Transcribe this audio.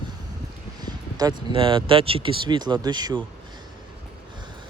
Датчики світла, дощу.